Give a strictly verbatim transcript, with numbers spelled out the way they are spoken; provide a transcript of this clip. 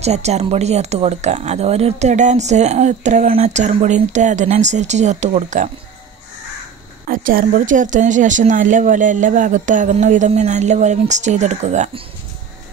അച്ചാറും പൊടി ചേർത്ത് കൊടുക്കുക. അത് ഓരോരുത്തരുടെ അനുസരിച്ച് എത്ര വേണം അച്ചാറും പൊടി അതിനനുസരിച്ച് ചേർത്ത് കൊടുക്കുക. അച്ചാറും പൊടി ചേർത്തതിന് ശേഷം നല്ലപോലെ എല്ലാ ഭാഗത്തും ആകുന്ന വിധം നല്ലപോലെ മിക്സ് ചെയ്തെടുക്കുക.